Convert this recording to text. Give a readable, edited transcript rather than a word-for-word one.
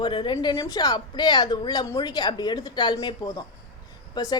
ஒரு 2 நிமிஷம் அப்படியே அது உள்ளே மூழ்கி அப்படி எடுத்துட்டாலுமே போதும். இப்போ.